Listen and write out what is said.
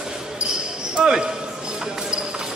Allez.